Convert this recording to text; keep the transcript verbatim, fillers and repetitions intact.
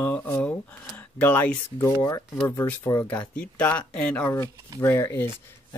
Gliscor, Reverse Foil Gothita, and our rare is